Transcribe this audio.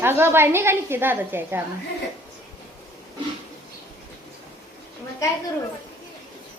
अगं बाय, निघाली की दादाची आहे काम. मग काय करू?